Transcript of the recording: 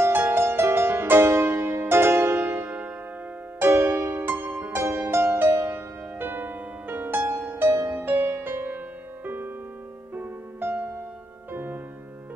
(no speech)